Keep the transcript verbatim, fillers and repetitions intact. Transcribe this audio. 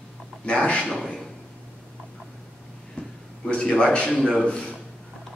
Nationally, with the election of